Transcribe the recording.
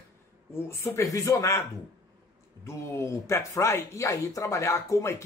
o supervisionado do Pat Fry e aí trabalhar com uma equipe.